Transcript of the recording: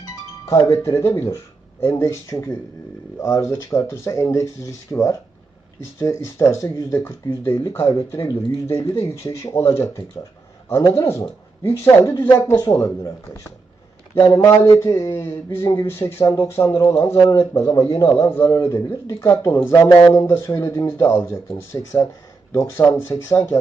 Kaybettirebilir. Endeks çünkü arıza çıkartırsa endeks riski var. İsterse %40, %50 kaybettirebilir. %50 de yükselişi olacak tekrar. Anladınız mı? Yükseldi, düzeltmesi olabilir arkadaşlar. Yani maliyeti bizim gibi 80-90 lira olan zarar etmez ama yeni alan zarar edebilir. Dikkatli olun. Zamanında söylediğimizde alacaktınız. 80, 90, 80 iken.